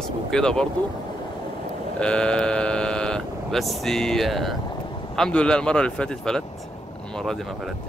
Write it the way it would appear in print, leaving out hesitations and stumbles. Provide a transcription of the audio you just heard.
وكده برضو. بس الحمد لله المرة اللي فاتت فلت، المرة دي ما فلتش.